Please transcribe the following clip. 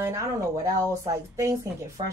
I don't know what else. Like, things can get frustrating.